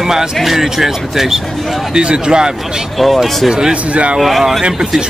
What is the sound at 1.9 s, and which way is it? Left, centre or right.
Speech, right.